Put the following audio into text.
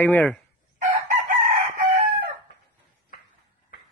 Primer.